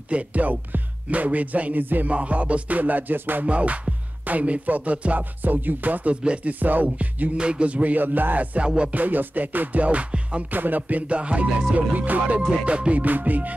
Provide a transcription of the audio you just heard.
That dope. Mary Jane is in my heart, but still I just want more. Aiming for the top, so you busters bless this soul. You niggas realize how a player stack that dough. I'm coming up in the heights, yeah, we keep it with the BBB.